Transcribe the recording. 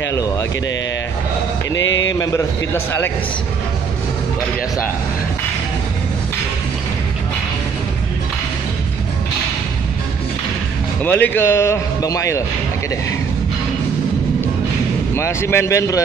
Halo, oke deh. Ini member fitness Alex. Luar biasa. Kembali ke Bang Mail. Oke deh. Masih main band.